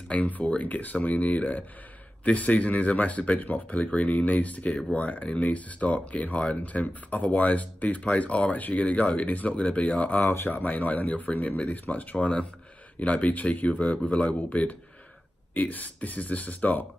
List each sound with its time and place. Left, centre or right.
0.1 s speech: left
10.3 s speech: left
10.6 s speech: left